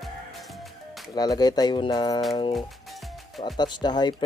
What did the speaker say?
Lalagay tayo ng to attach the high